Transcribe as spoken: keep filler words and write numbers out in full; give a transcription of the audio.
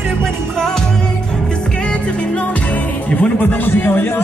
Y bueno, pues damas y caballeros.